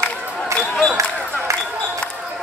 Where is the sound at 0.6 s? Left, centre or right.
Centre.